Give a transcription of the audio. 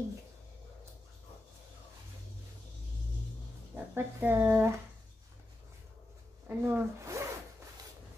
Dapat, ano,